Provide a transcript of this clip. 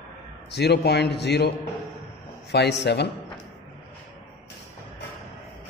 0.057.